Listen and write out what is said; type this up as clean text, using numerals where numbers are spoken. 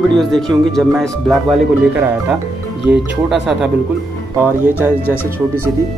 Videos देखी होंगी जब मैं इस ब्लैक वाले को लेकर आया था, ये छोटा सा था बिल्कुल, और ये जैसे छोटी सी थी।